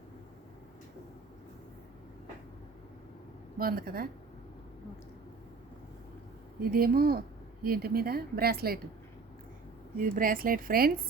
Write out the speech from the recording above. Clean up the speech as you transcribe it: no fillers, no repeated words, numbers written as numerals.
బాగుంది కదా. ఇదేమో ఏంటి మీద బ్రాస్లెట్, ఇది బ్రాస్లెట్ ఫ్రెండ్స్.